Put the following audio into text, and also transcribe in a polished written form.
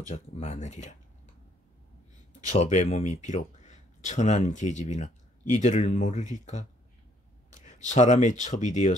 적 많으리라. 첩의 몸이 비록 천한 계집이나 이들을 모르리까? 사람의 첩이 되어.